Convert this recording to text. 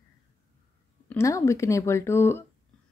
Now we can able to.